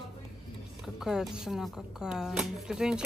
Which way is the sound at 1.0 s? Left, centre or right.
Centre.